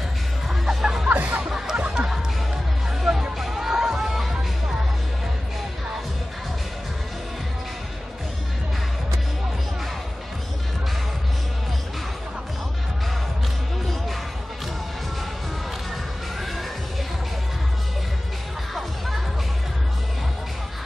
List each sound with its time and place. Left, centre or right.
0.5 s music: centre
1.0 s music: right
3.0 s music: centre
18.8 s music: centre